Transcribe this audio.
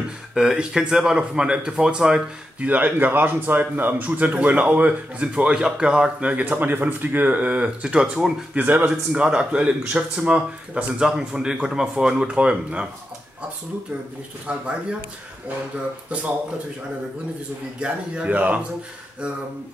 Ich kenne es selber noch von meiner MTV-Zeit, diese alten Garagenzeiten am Schulzentrum Goldene Aue, die sind für euch abgehakt. Ne? Jetzt hat man hier vernünftige Situationen. Wir selber sitzen gerade aktuell im Geschäftszimmer. Das sind Sachen, von denen konnte man vorher nur träumen. Ne? Absolut, bin ich total bei dir. Und das war auch natürlich einer der Gründe, wieso wir gerne hierher gekommen sind.